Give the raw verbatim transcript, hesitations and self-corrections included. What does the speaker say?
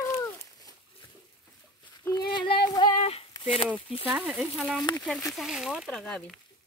Y el agua. Pero quizás esa la vamos a echar quizás en otra, Gaby.